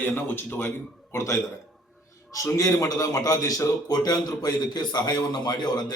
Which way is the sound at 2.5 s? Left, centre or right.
Left.